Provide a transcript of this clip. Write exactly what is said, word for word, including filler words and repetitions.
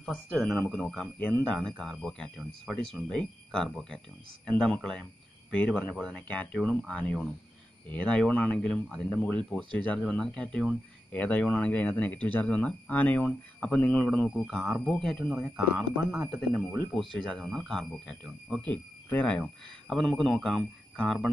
First തന്നെ നമുക്ക് നോക്കാം എന്താണ് carbocations. What is mean by carbocations? എന്താ മക്കളെ, പേര് പറഞ്ഞ പോലെ തന്നെ കാറ്റയോണും ആനയോണും. ഏത് അയോൺ ആണെങ്കിലും അതിന്റെ മുകളിൽ പോസിറ്റീവ് ചാർജ് വന്നാൽ കാറ്റയോൺ, ഏത് അയോൺ ആണെങ്കിലും അതിനകത്ത് നെഗറ്റീവ് ചാർജ് വന്നാൽ ആനയോൺ. അപ്പോൾ നിങ്ങളിവിടെ നോക്കൂ, കാർബോ കാറ്റയോൺ എന്ന് പറഞ്ഞാൽ കാർബൺ ആറ്റത്തിന്റെ മുകളിൽ പോസിറ്റീവ് ചാർജ് വന്നാൽ carbo cation. Okay, clear ആയോ? അപ്പോൾ നമുക്ക് നോക്കാം, കാർബൺ.